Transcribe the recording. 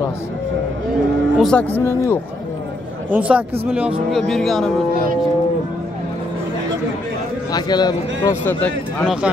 18 millionga yo'q. 18 million so'mga berganim yo'q deyapti. Akalar, bu просто так bunaqa.